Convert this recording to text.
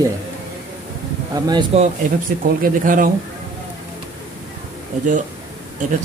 है। अब मैं इसको FFC खोल के दिखा रहा हूँ। ये जो FFC।